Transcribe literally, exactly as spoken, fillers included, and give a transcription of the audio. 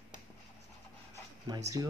My Shri.